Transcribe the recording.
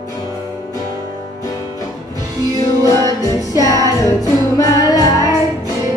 You were the shadow to my light.